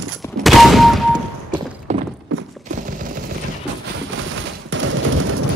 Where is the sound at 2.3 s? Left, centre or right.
Right.